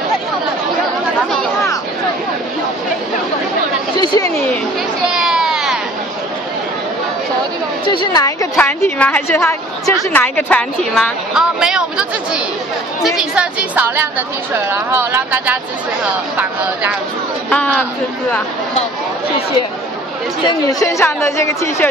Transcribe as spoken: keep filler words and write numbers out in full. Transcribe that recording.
一号。谢谢你。谢谢。这是哪一个团体吗？还是他？这是哪一个团体吗？哦，没有，我们就自己自己设计少量的 T 恤，然后让大家支持和反核这样子。啊，这是啊，谢谢。这你身上的这个 T 恤。